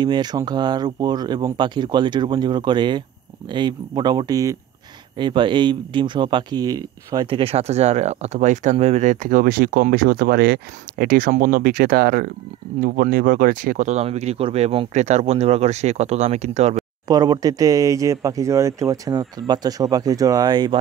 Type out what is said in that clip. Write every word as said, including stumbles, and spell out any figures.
ডিমের সংখ্যার উপর এবং পাখির কোয়ালিটির উপর নির্ভর করে এই মোটামুটি এই এই ডিম সহ পাখি ছয় থেকে সাত হাজার অথবা স্থানভেদে এর থেকেও বেশি কম বেশি হতে পারে। এটি সম্পূর্ণ বিক্রেতার উপর নির্ভর করে সে কত দামে বিক্রি করবে এবং ক্রেতার উপর নির্ভর করে সে কত দামে কিনতে পারবে। পরবর্তীতে এই যে পাখি জোড়া দেখতে পাচ্ছেন, অর্থাৎ বাচ্চা সহ পাখি জোড়া, এই।